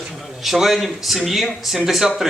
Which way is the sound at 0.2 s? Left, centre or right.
Centre.